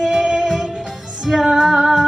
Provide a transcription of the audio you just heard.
下。